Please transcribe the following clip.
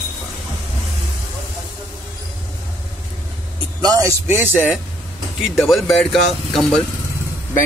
इतना स्पेस है कि डबल बेड का कंबल।